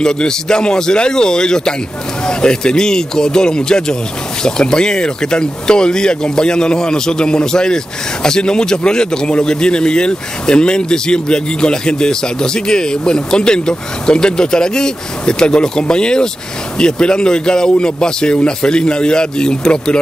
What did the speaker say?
Cuando necesitamos hacer algo, ellos están. Nico, todos los muchachos, los compañeros que están todo el día acompañándonos a nosotros en Buenos Aires, haciendo muchos proyectos como lo que tiene Miguel en mente siempre aquí con la gente de Salto. Así que, bueno, contento, contento de estar aquí, de estar con los compañeros y esperando que cada uno pase una feliz Navidad y un próspero.